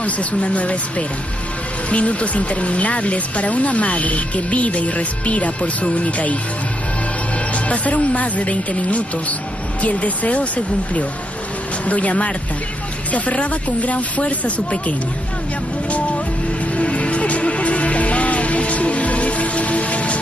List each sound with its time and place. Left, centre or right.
0.0 s speech: left
7.5 s speech: left
16.7 s music: left